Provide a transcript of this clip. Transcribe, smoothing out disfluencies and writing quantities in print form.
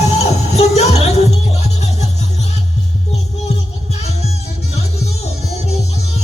สุดยอด น้อยสู้ สู้สู้ลูกผมนะ น้อยสู้